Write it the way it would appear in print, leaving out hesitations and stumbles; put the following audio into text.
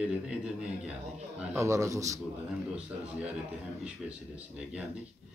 De Edirne'ye geldik. Hala Allah razı olsun. Burada hem dostları ziyareti hem iş vesilesiyle geldik.